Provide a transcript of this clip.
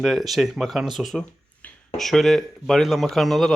De şey makarna sosu. Şöyle Barilla makarnalar.